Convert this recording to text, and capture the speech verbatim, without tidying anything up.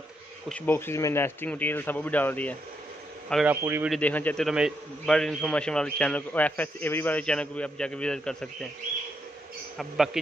कुछ बॉक्सेस में nesting material था, वो भी डाल दिया है। अगर आप पूरी वीडियो देखना चाहते हो तो मैं बर्ड इन्फॉर्मेशन वाले चैनल को, F S every वाले चैनल को भी आप जाके विजिट कर सकते हैं। अब बाकी।